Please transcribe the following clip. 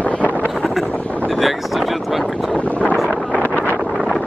Не бях източил отвънка, човек.